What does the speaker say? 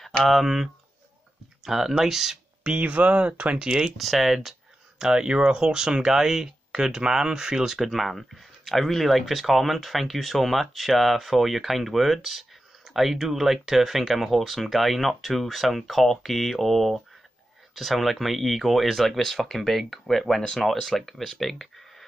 Nice Beaver 28 said, "You're a wholesome guy, good man, feels good man." I really like this comment. Thank you so much for your kind words. I do like to think I'm a wholesome guy, not to sound cocky or to sound like my ego is like this fucking big when it's not, it's like this big.